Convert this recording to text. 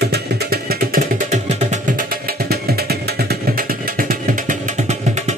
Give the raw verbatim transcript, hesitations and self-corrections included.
(no speech)